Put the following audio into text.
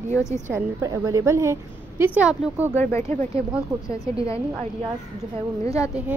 Videos इस channel पर available हैं, जिससे आप लोग को घर बैठे बैठे बहुत खूबसूरत से डिज़ाइनिंग आइडियाज़ जो है वो मिल जाते हैं।